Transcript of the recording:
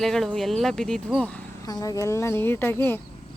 ಎಲೆಗಳು ಎಲ್ಲ ಬಿದ್ದಿದ್ವು, ಹಾಗಾಗಿ ಎಲ್ಲ ನೀಟಾಗಿ.